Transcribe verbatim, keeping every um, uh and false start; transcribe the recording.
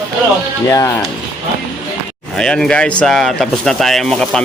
Yan. Ayan guys, ah, tapos na tayo makapam.